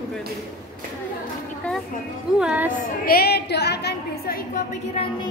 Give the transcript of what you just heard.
Kita UAS. Doakan besok iku pikirane.